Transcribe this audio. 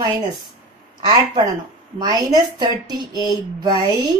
Minus add பண்ணணும். Minus 38 by.